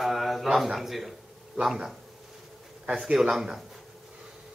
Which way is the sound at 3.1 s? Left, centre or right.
Centre.